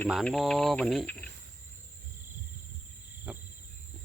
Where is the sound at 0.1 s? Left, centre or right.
Centre.